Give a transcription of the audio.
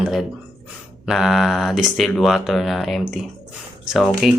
na distilled water na empty. So okay.